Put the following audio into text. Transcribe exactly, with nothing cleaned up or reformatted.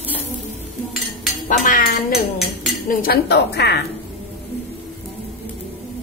ประมาณหนึ่ง หนึ่งช้อนโต๊ะค่ะ